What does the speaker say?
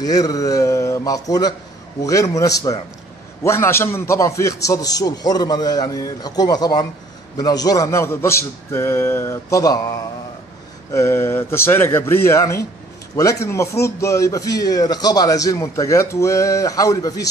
غير معقولة وغير مناسبة يعني. وإحنا عشان من طبعا في اقتصاد السوق الحر، يعني الحكومة طبعا بنعذرها انها ما تقدرش تضع تسعيره جبرية يعني، ولكن المفروض يبقى في رقابه على هذه المنتجات، ويحاول يبقى في.